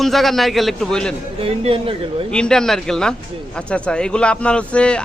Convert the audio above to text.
কোন জায়গার নারকেল একটু বললেন? এটা ইন্ডিয়ান নারকেল ভাই। ইন্ডিয়ান নারকেল না? আচ্ছা আচ্ছা, এগুলো আপনার হচ্ছে।